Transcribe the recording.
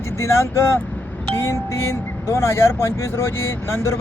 दिनांक 3/3/2025 रोजी नंदुरबार.